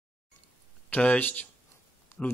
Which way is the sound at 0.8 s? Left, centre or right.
Left.